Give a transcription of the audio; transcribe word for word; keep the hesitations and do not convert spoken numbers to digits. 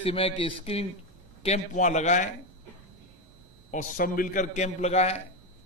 की screening camp वहां लगाएं और सब मिलकर कैंप लगाएं।